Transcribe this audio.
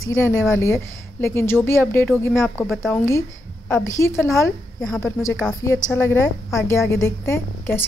रहने वाली है, लेकिन जो भी अपडेट होगी मैं आपको बताऊंगी। अभी फ़िलहाल यहाँ पर मुझे काफ़ी अच्छा लग रहा है, आगे आगे देखते हैं कैसी।